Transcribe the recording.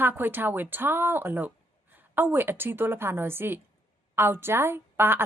ဖးခွဲးထၪဝ့ၫထီးအလိၬ. အဝ့ၫအထံၩသိၩလဖၪနီၪစ့ၪ အီၪကၠဲၪပၩအ